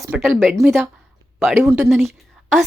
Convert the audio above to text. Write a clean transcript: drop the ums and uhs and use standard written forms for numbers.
Hospital bed మీద పడి ఉంటుందని.